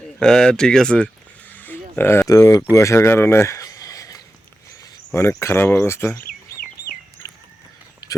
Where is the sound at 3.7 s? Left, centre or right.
Left.